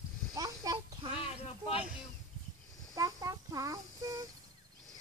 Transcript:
That's a cat. It'll bite you. That's a cactus.